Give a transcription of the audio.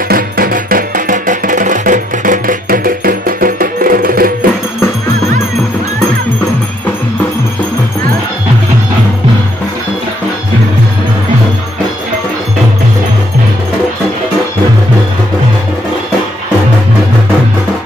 (no speech)